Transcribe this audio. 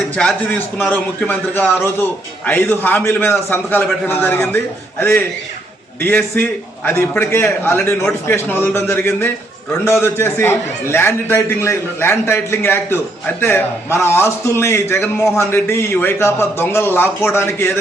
Charge తీసుకున్నారో ముఖ్యమంత్రిగా ఆ రోజు 5 హామీల మీద సంతకాలు పెట్టడం జరిగింది. అది డిఎస్సి, అది ఇప్పటికే ఆల్రెడీ నోటిఫికేషన్ వదలడం జరిగింది. రెండోది వచ్చేసి land titling act, అంటే మన ఆస్తుల్ని జగన్మోహన్ రెడ్డి ఈ వైకాపా దొంగలు లాక్కోవడానికి.